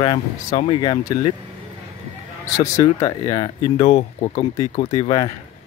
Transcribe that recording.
60 g trên lít, xuất xứ tại Indo của công ty Corteva.